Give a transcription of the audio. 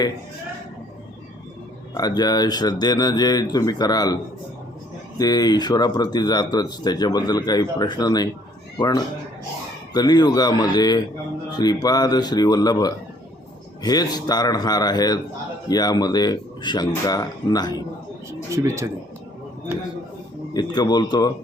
ज्या श्रद्धेनं जे तुम्ही कराल ते ईश्वराप्रती जातच, त्याच्याबद्दल काही प्रश्न नाही. पण कलियुगामध्ये श्रीपाद श्रीवल्लभ हेच तारणहार आहेत, यामध्ये शंका नाही. शुभेच्छा देऊ. इतकं बोलतो.